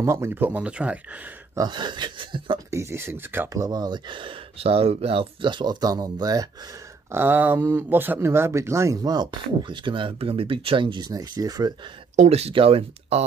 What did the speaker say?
Them up when you put them on the track. Not the easiest things to couple up, are they? So that's what I've done on there. What's happening with Abwick Lane? Well, it's going to be big changes next year for it. All this is going.